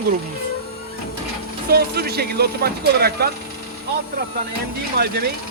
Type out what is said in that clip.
Grubumuz. Sonsuz bir şekilde otomatik olaraktan alt taraftan emdiği malzemeyi.